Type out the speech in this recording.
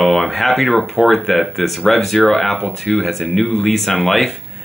So I'm happy to report that this RevZero Apple II has a new lease on life.